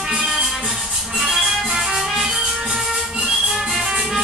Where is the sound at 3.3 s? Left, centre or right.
Centre.